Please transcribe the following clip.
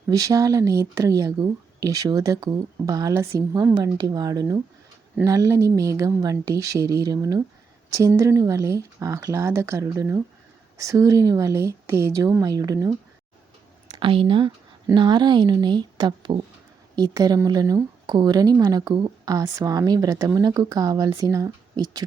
విశాల నేత్రియగు యశోదకు బాలసింహం వంటి వాడును, నల్లని మేఘం వంటి శరీరమును, చంద్రుని వలె ఆహ్లాదకరుడును, సూర్యుని వలె తేజోమయుడును అయిన నారాయణునే తప్పు ఇతరములను కోరని మనకు ఆ స్వామి వ్రతమునకు కావలసిన ఇచ్చు.